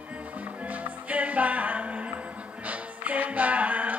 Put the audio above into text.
Stand by me. Stand by.